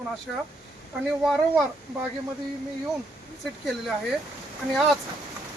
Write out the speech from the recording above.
अशा आणि वारंवार बागेमध्ये मी येऊन विजिट केलेले आहे आणि आज.